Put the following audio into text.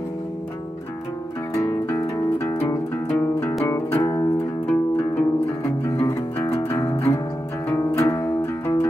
(no speech)